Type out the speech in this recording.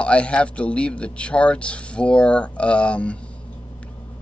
I have to leave the charts for.